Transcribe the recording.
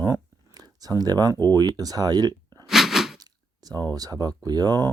상대방 5, 2, 4, 1 잡았고요.